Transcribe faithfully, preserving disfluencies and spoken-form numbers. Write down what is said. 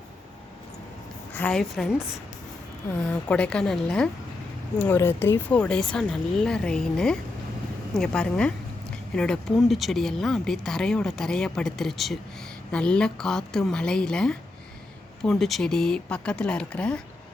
Hi friends, கொடைக்கானலில் ஒரு three four டேஸாக நல்ல ரெயின். இங்கே பாருங்கள், என்னோடய பூண்டு செடியெல்லாம் அப்படியே தரையோட தரையாக படுத்துருச்சு. நல்ல காற்று மழையில் பூண்டு செடி பக்கத்தில் இருக்கிற.